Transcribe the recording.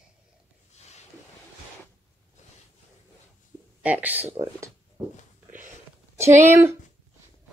Excellent. Team.